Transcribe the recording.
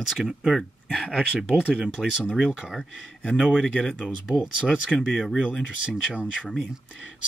That's going to, or actually bolted in place on the real car, and no way to get at those bolts. So that's going to be a real interesting challenge for me.